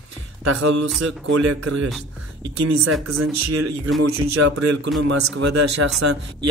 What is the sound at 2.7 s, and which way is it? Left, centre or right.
A man's voice, right.